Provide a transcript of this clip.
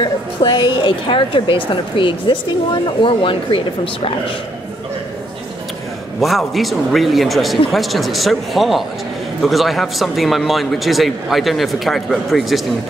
Play a character based on a pre-existing one or one created from scratch? Wow, these are really interesting questions. It's so hard because I have something in my mind which is a, I don't know if a character, but a pre-existing.